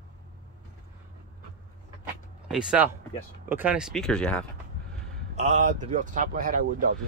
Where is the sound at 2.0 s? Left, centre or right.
Centre.